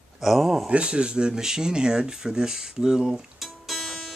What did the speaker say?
Oh. This is the machine head for this little.